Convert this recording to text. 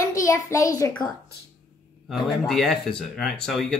MDF laser cut. Oh, MDF is it? Right, so you get